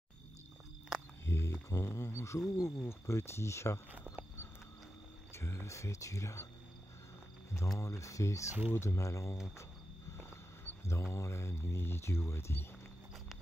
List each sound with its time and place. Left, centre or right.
1.2 s a sound: left
2.5 s speech: left
5.3 s speech: left
7.5 s speech: left
10.1 s a sound: left
10.9 s speech: left